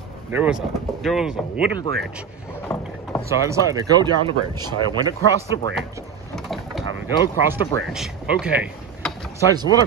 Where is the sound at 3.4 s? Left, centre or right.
Centre.